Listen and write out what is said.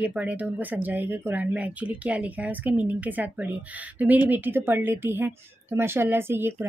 ये पढ़ें तो उनको समझाइए कि कुरान में एक्चुअली क्या लिखा है, उसके मीनिंग के साथ पढ़िए। तो मेरी बेटी तो पढ़ लेती है, तो माशाअल्लाह से ये कुरान।